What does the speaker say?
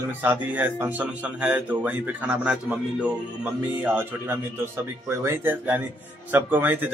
में शादी है, फंक्शन उंक्शन है, तो वहीं पे खाना बनाए। तो मम्मी लोग, मम्मी और छोटी मम्मी तो सभी कोई वहीं थे, यानी सबको वहीं थे।